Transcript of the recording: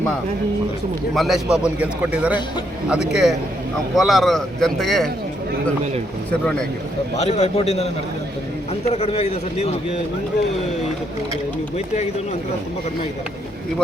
ನಮ್ಮ ಮಲ್ಲೇಶ್ ಬಾಬುನ ಗೆಲ್ಸ್ಕೊಟ್ಟಿದ್ದಾರೆ. ಅದಕ್ಕೆ ನಾವು ಕೋಲಾರ ಜನತೆಗೆ ಚಿರಋಣಿ ಆಗಿದೆ. ಭಾರಿ ಪೈಪೋಟಿಂದಲೇ ನಡೆದಿದೆ ಅಂತ. ಅಂತರ ಕಡಿಮೆ ಆಗಿದೆ ಸರ್. ನೀವು ನಿಮಗೂ ಇದಕ್ಕೂ ನೀವು ಮೈತ್ರಿ ಆಗಿದ್ರು ಅಂತರ ತುಂಬ ಕಡಿಮೆ ಆಗಿದೆ. ಇವತ್ತು.